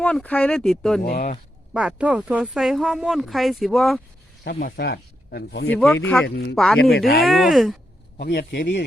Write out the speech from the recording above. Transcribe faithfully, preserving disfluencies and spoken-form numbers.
มนไข่เลยติต้นนี่ บ่ บาดโทษโทษใส่ฮอร์โมนไข่สิบ่ ธรรมชาติอันของ สิบ่คักปานนี้เด้อ ของเฮ็ดเสรี.